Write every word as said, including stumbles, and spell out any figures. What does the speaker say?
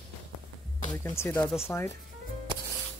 You can see the other side.